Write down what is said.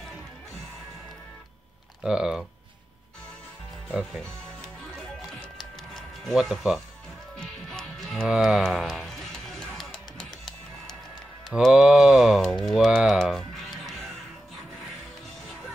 Uh-oh. Okay. What the fuck? Ah. Oh, wow.